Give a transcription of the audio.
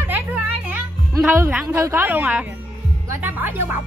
Để đưa ai nè? Ông Thư nè, ông Thư có luôn à. Rồi ta bỏ vô bọc.